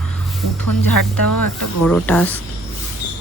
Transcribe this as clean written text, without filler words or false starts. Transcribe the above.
উঠোন ঝাড় দেওয়াও একটা বড় টাস্ক।